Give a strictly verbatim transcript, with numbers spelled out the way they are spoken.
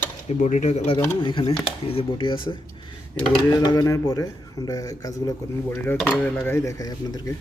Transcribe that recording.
এই বডিটা লাগাবো এখানে, এই যে বডি আছে, এই বডিটা লাগানোর পরে আমরা কাজগুলো করবো। বডিটা কীভাবে লাগাই দেখাই আপনাদেরকে।